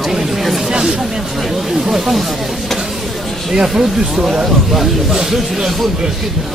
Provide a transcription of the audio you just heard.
E afro dy stola.